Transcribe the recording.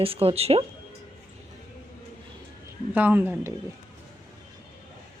వేసుకోవచ్చు. బాగుందండి ఇది.